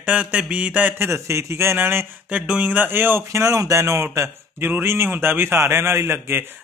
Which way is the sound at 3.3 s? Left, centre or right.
Right.